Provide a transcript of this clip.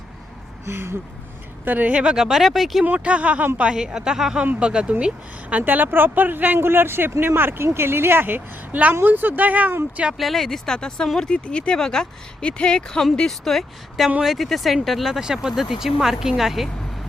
तर हे बघा, बऱ्यापैकी मोठा हा हंप आहे. आता हा हंप बघा तुम्ही आणि त्याला प्रॉपर ट्रँग्युलर शेपने मार्किंग केलेली आहे. लांबून सुद्धा ह्या हंपचे आपल्याला हे दिसतात. आता समोर इथे बघा, इथे एक हंप दिसतोय, त्यामुळे तिथे सेंटरला तशा पद्धतीची मार्किंग आहे.